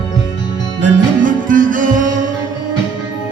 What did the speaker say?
내 눈물 뜨고.